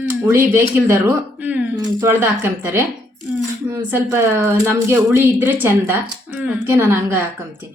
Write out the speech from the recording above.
ಹುಳಿ ಬೇಕಿಲ್ದರು ತೊಳೆದು ಹಾಕೊಂತಾರೆ. ಸ್ವಲ್ಪ ನಮಗೆ ಹುಳಿ ಇದ್ರೆ ಚಂದ, ಅದಕ್ಕೆ ನಾನು ಹಂಗೆ ಹಾಕೊಂತೀನಿ.